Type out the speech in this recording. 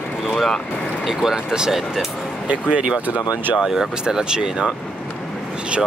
Un'ora e 47. E qui è arrivato da mangiare, ora questa è la cena. Se ce la